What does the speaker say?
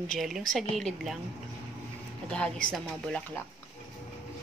Gel, yung sa gilid lang. Naghahagis ng mga bulaklak.